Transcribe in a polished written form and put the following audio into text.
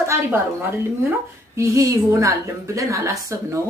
ፈጣሪ ባለው ነው አይደል የሚሆነው። ይሄ ይሆናልም ብለን አላሰብነው።